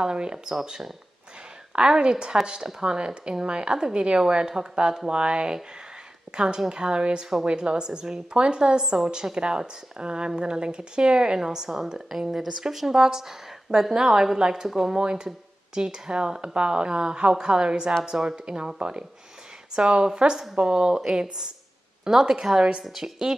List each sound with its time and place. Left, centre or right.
0.0 s a woman's voice: right
0.7 s a woman's voice: centre
1.7 s a woman's voice: right; by 12.4 s centre
12.4 s a woman's voice: centre
15.0 s a woman's voice: centre